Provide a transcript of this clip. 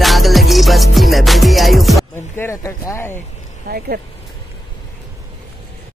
आग लगी बस्ती में, बेबी आयु. बंद कर आता. काय काय कर.